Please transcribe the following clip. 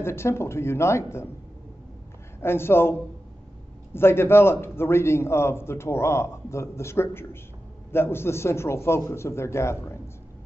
The temple to unite them. And so they developed the reading of the Torah, the scriptures. That was the central focus of their gatherings.